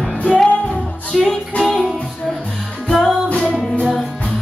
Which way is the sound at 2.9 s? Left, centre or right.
Centre.